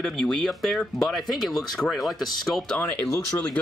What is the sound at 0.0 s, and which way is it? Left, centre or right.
Speech, centre.